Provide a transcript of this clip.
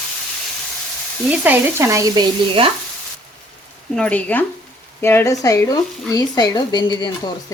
ಈ ಸೈಡು ಚೆನ್ನಾಗಿ ಬೇಯಲಿ. ಈಗ ನೋಡಿ, ಈಗ ಎರಡು ಸೈಡು ಈ ಸೈಡು ಬೆಂದಿದೆ ಅಂತ ತೋರಿಸ್ತೀನಿ.